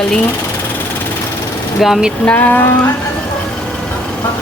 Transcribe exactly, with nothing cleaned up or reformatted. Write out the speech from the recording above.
Gamit ng.